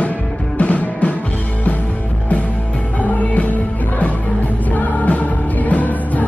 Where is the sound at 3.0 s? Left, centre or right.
Left.